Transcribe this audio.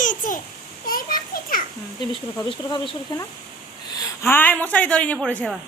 তুমি বিস্কুট খাও, বিস্কুট খাও, বিস্কুট খেয়ে না। হায়, মশারি দড়ি নিয়ে পড়েছে আবার।